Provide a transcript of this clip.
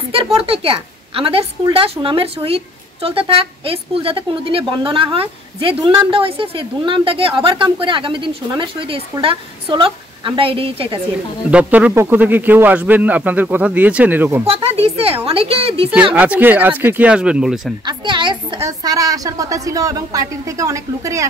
আজকের পর থেকে আমাদের স্কুলটা সুনামের সহিত চলতে থাক, এই স্কুল যাতে কোনোদিনে বন্ধ না হয়। যে দুর্নামটা হয়েছে সেই দুর্নামটাকে ওভারকাম করে আগামী দিন সুনামের সহিত এই স্কুলটা চলক, আমরা এটাই চাইতেছি। দপ্তরের পক্ষ থেকে কেউ আসবেন আপনাদের কথা দিয়েছেন? এরকম কথা দিছে, অনেকে দিছে। আজকে কে আসবেন বলেছেন? আজকে is সারা আসার কথা ছিল এবং পার্টির থেকে অনেক লোকেরই।